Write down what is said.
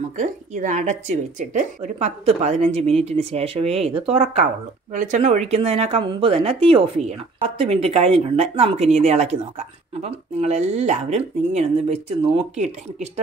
നമുക്ക് ഇത് അടച്ച് വെച്ചിട്ട് ഒരു 10-15 മിനിറ്റിന് ശേഷമേ ഇത് തുറക്കാവുള്ളൂ. വെളിച്ചെണ്ണ ഒഴിക്കുന്നതിനേക്കാൾ മുമ്പ് തന്നെ തീ ഓഫ് ചെയ്യണം. 10 മിനിറ്റ് കഴിഞ്ഞിട്ടുണ്ട്. നമുക്കിനി ഇത് ഇളക്കി നോക്കാം. അപ്പം നിങ്ങളെല്ലാവരും ഇങ്ങനൊന്ന് വെച്ച് നോക്കിയിട്ട് നിങ്ങൾക്ക്.